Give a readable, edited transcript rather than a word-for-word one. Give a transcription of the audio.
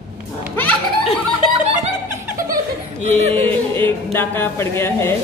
ये एक डाका पड़ गया है।